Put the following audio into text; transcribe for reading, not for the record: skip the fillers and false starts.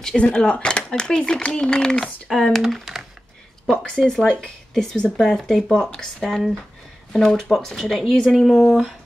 Which isn't a lot. I've basically used boxes, like this was a birthday box, then an old box which I don't use anymore.